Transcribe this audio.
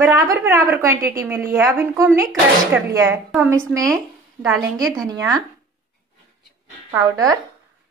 बराबर बराबर क्वांटिटी में ली है। अब इनको हमने क्रश कर लिया है। हम इसमें डालेंगे धनिया पाउडर।